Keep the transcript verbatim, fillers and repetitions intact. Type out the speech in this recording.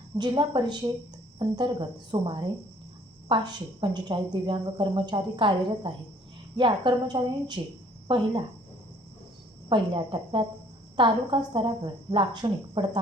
जिल्हा परिषद अंतर्गत सुमारे पाचशे पंचेचाळीस दिव्यांग कर्मचारी कार्यरत आहेत. या कर्मचाऱ्यांची पहिला पहिल्या टप्प्यात तालुका स्तरावर लाक्षणिक पडताळणी.